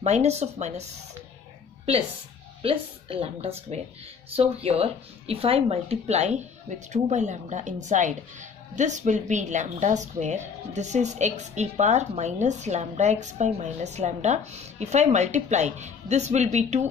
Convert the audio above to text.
Minus of minus plus, plus lambda square. So here if I multiply with 2 by lambda inside, this will be lambda square. This is x e power minus lambda x by minus lambda. If I multiply, this will be 2.